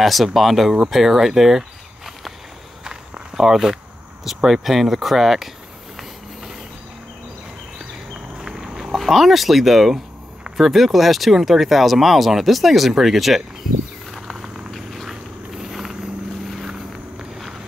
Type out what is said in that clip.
Massive Bondo repair right there. Or the spray paint of the crack. Honestly though, for a vehicle that has 230,000 miles on it, this thing is in pretty good shape.